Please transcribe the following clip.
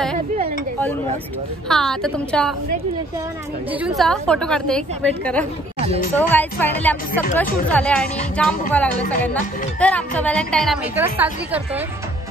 Almost. हा, आता तुमच्या जिजूंचा फोटो काढते, वेट करा. So guys, finally आमचं सगळं शूट झालंय आणि जाम भुका लागलं सगळ्यांना. तर आमचं व्हॅलेंटाईन आम्ही इकडं साजरी करतोय.